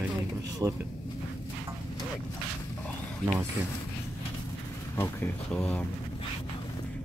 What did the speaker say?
I can just flip it. No, I can't. Okay, so.